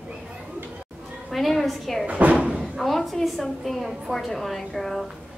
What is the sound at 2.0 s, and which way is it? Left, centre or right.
Speech, right.